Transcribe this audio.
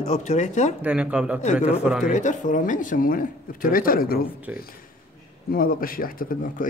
Obturator. لين يقابل obturator foramen. Obturator foramen يسمونه obturator groove. جيد. ما بقى شيء، أعتقد ماكو.